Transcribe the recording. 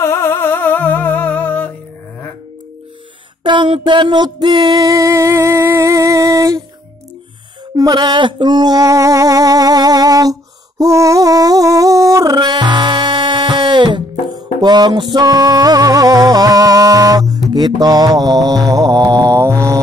Ya. Kang tenuti mreh luhure bangsa kita.